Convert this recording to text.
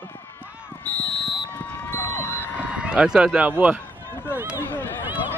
Nice touchdown, boy.